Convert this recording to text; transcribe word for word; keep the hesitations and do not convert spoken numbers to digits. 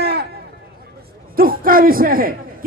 दुख का विषय है।